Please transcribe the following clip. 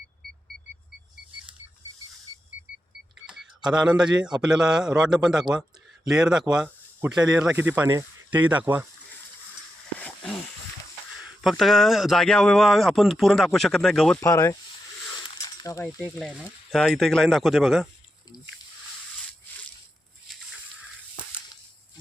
आता आनंदाजी, आपल्याला रॉडनं पण दाखवा, लेअर दाखवा, कुठल्या लेअरला किती पाणी आहे तेही दाखवा. फक्त जागे अवयव आपण पूर्ण दाखवू शकत नाही, गवत फार आहे. तो का इथे एक लाईन आहे. ह्या इथे एक लाईन दाखवते बघा.